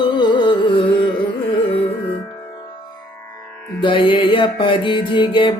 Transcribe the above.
ದಯೆಯ ಪರಿಧಿಗೆ.